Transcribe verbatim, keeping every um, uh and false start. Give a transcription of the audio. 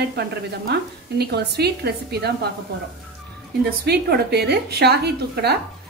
பண்ணுற விதமாக இன்றைக்கி ஒரு ஸ்வீட் ரெசிபி தான் பார்க்க போகிறோம். இந்த ஸ்வீட்டோட பேர் ஷாஹி துக்கடா.